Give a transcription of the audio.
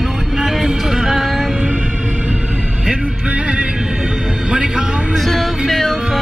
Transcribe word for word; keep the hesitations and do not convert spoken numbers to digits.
Nooit naartoe gaan. Het doet pijn, maar ik hou me Zoveel.